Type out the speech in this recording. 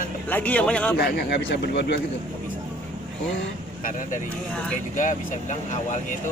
Lagi yang banyak apa? Nggak bisa berdua-dua gitu. Nggak bisa. Oh. Karena dari induknya juga bisa bilang awalnya itu.